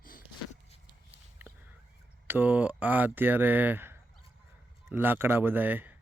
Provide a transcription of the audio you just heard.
તો આ અત્યારે લાકડા બધાએ.